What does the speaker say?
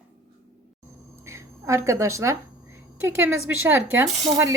Arkadaşlar, kekemiz pişerken muhallebi.